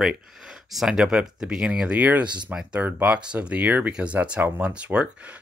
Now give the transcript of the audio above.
Great. Signed up at the beginning of the year. This is my third box of the year because that's how months work.